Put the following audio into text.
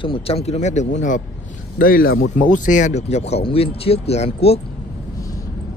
Cho 100 km đường hỗn hợp. Đây là một mẫu xe được nhập khẩu nguyên chiếc từ Hàn Quốc.